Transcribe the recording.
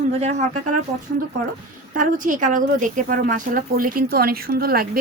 সুন্দর। যারা হালকা কালার পছন্দ করো তারা হচ্ছে এই কালারগুলো দেখতে পারো, মাশাআল্লাহ পরলে কিন্তু অনেক সুন্দর লাগবে।